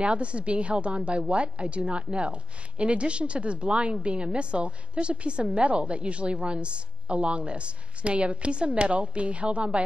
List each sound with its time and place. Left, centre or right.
0.0 s a woman's voice: right